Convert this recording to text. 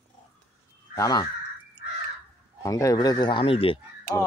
രാമാ, പണ്ട് ഇവിടുത്തെ സ്വാമിയില്ലേ?